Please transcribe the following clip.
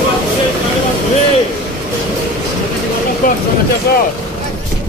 Bos, aja bos.